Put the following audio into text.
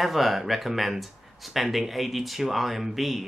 Ever recommend spending 82 RMB.